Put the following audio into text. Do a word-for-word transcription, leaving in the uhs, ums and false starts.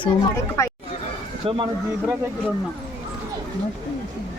So మనం zebra దగ్గర ఉన్నాం.